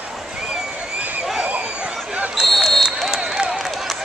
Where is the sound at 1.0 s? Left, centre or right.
Right.